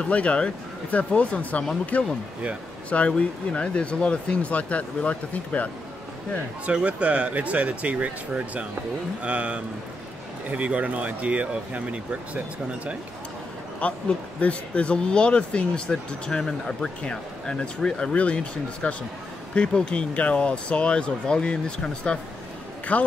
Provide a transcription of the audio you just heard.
Lego, if that falls on someone, we'll kill them. Yeah. So we, you know, there's a lot of things like that that we like to think about. Yeah. So with, let's say the T-Rex, for example, have you got an idea of how many bricks that's going to take? Look, there's a lot of things that determine a brick count, and it's a really interesting discussion. People can go, oh, size or volume, this kind of stuff. Color.